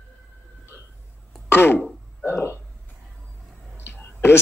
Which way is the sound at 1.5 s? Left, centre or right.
Left.